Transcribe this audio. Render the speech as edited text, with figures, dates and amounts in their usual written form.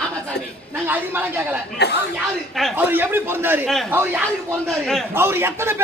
ஆமா சாமி, நாங்க அதிகமாலாம் கேட்கல. அவர் யாரு, அவர் எப்படி பிறந்தாரு, அவர் யாருக்கு பிறந்தாரு, அவர் எத்தனை.